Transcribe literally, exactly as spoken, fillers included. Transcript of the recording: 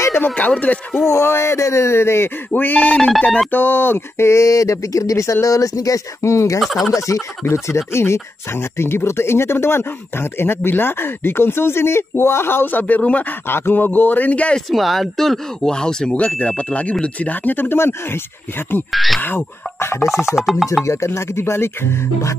Dia mau kabur tuh guys. Woi, deh, deh, deh, deh. Wih, lincah natong. Eh, dia pikir dia bisa lolos nih guys. Hmm, guys, tahu nggak sih belut sidat ini sangat tinggi proteinnya teman-teman. Sangat enak bila dikonsumsi nih. Wow, sampai rumah aku mau goreng nih guys. Mantul. Wow, semoga kita dapat lagi belut sidatnya teman-teman. Guys, lihat nih. Wow, ada sesuatu mencurigakan lagi di balik batu.